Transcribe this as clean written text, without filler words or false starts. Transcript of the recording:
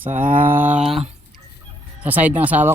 Sa side ng asawa.